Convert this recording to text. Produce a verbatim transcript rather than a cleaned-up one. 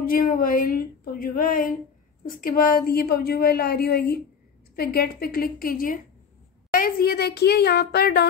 PUBG mobile, PUBG mobile. उसके बाद ये पबजी मोबाइल आ रही होगी, इस पर गेट पे क्लिक कीजिए। गाइस ये देखिए यहाँ पर डाउन।